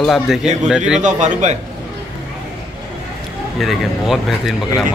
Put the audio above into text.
आप देखिए बेहतरीन। फारूक भाई ये देखिए बहुत बेहतरीन बकरा।